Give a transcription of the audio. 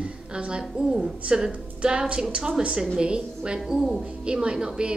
I was like, ooh. So the doubting Thomas in me went, ooh, he might not be